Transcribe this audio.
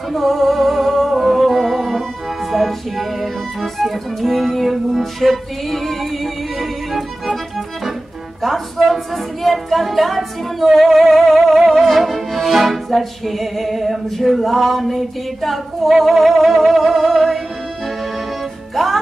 Окно. Зачем всех в мире лучше ты? Как солнце свет, когда темно. Зачем желанный ты такой? Как